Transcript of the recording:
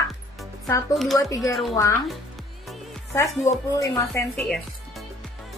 1, 2, 3 ruang. Size 25 cm ya.